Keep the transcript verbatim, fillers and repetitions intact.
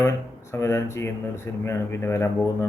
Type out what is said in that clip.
സംവിധാനം ചെയ്യുന്ന ഒരു സിനിമയാണ് പിന്നെ വരാൻ പോകുന്നത്.